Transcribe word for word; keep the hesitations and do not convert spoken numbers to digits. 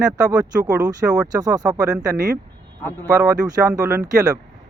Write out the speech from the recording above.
नेता बच्चू कडू शेवटच्या श्वासापर्यंत त्यांनी परवा दिवशी आंदोलन केलं.